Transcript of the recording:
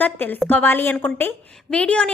తెలుసుకోవాలి అనుకుంటే వీడియోని